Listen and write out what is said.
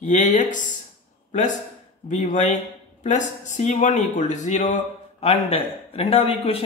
Ax plus by plus c1 equal to 0 and ரெண்டாவது equation.